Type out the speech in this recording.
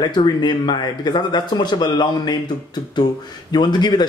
I like to rename my, because that's too much of a long name to you want to give it a